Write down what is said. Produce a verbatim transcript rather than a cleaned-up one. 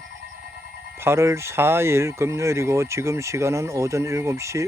팔월 사일 금요일이고 지금 시간은 오전 일곱 시.